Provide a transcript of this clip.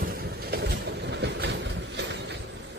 (no speech)